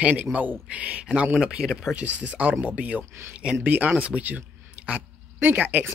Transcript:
Panic mode. And I went up here to purchase this automobile. And be honest with you, I think I asked